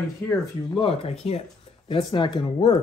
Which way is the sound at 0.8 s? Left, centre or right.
Centre.